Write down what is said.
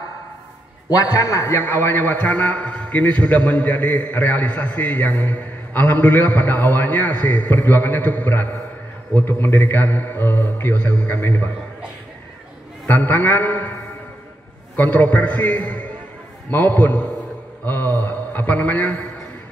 Wacana yang awalnya wacana kini sudah menjadi realisasi yang alhamdulillah pada awalnya sih perjuangannya cukup berat untuk mendirikan kios UMKM ini, Pak. Tantangan, kontroversi maupun apa namanya?